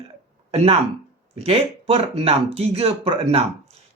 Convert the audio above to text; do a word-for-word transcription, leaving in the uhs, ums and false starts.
enam. Okey, per enam, tiga per enam.